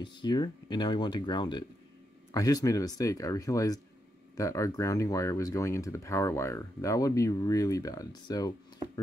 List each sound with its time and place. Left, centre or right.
0.0 s speech: centre